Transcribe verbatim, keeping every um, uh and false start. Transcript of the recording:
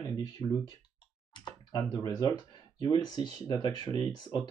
And if you look at the result, you will see that actually it's